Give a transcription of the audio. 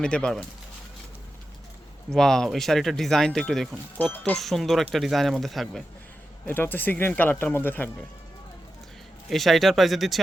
নিতে পারবেন। ওয়াও, এই শাড়িটার ডিজাইনটা একটু দেখুন, কত সুন্দর একটা ডিজাইনের মধ্যে থাকবে। এটা হচ্ছে সি গ্রিন কালারটার মধ্যে থাকবে। এই শাড়িটার প্রাইসে দিচ্ছি।